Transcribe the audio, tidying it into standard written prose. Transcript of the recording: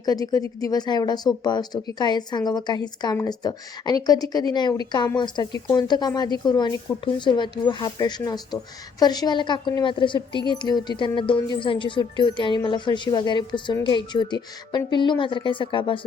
कधी कधी दिवस हा एवढा सोपा असतो की कायच सांगावं, काहीच काम नसतं. आणि कधी कधी ना एवढी कामं असतात की कोणतं काम आधी करू आणि कुठून सुरुवात करू हा प्रश्न असतो. फरशीवाल्या काकूंनी मात्र सुट्टी घेतली होती, त्यांना 2 दिवसांची सुट्टी होती आणि मला फरशी वगैरे पुसून घ्यायची होती. पण पिल्लू मात्र काही सकाळपासून.